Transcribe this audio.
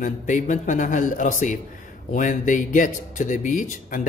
Pavement معناها الرصيف. When they get to the beach.